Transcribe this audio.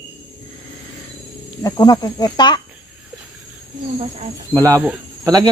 Naku nakikita. Malabo. Palagi.